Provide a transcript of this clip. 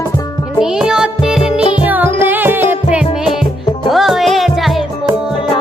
নিয়তির নিয়মে প্রেমে হয়ে যায়।